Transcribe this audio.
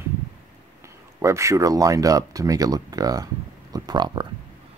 Webshooter lined up to make it look proper.